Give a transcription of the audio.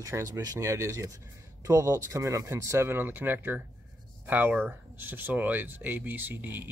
The transmission, the idea is you have 12 volts come in on pin 7 on the connector, power, shift solenoids A, B, C, D,